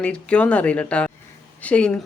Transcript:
ഇരിക്കുമോയെന്നറിയില്ല കേട്ടോ. പക്ഷേ.